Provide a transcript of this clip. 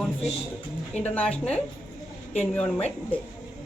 June 5th, International Environment Day.